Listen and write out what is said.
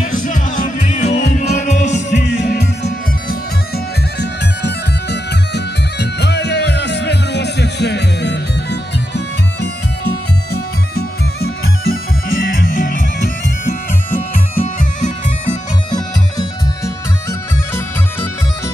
Bio u mladosti. Ajde da sve drvosječe.